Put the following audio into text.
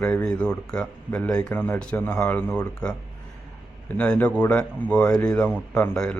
ചെയ്ത് കൊടുക്കുക, ബെല്ലൈക്കനൊന്ന് അടിച്ചൊന്ന് ഹാളിന്ന് കൊടുക്കുക. പിന്നെ അതിന്റെ കൂടെ ബോയിൽ ചെയ്ത മുട്ട ഉണ്ടല്ലോ.